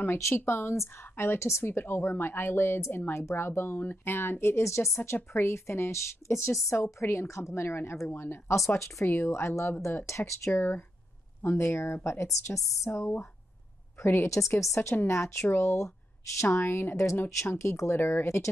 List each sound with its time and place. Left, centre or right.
0.0 s a woman's voice: left
8.5 s a woman's voice: left
10.5 s a woman's voice: left
13.9 s a woman's voice: left
17.2 s a woman's voice: left